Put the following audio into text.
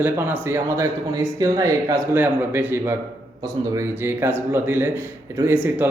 ছেলেপান আছি, আমাদের তো কোনো স্কিল নাই, এই কাজগুলোই আমরা বেশিরভাগ পছন্দ করি, যে এই কাজগুলো দিলে একটু এসির তলায়।